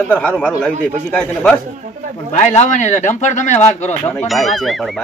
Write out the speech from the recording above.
હારું મારું લાવી દે પછી કાંઈ તને બસ. પણ બાય લાવવાની છે ડમ્ફર, તમે વાત કરો. ડમ્ફર છે પણ.